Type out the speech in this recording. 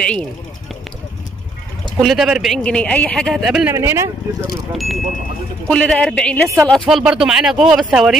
40. كل ده ب 40 جنيه. اي حاجة هتقابلنا من هنا كل ده 40. لسه الأطفال برضو معانا جوه، بس هوريكم.